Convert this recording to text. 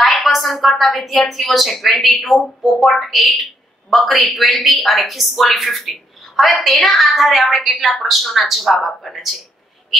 ગાય પસંદ કરતા વિદ્યાર્થીઓ છે 22, પોપટ 8, બકરી 20 અને ખિસકોલી 15. હવે તેના આધારે આપણે કેટલાક પ્રશ્નોના જવાબ આપવાના છે.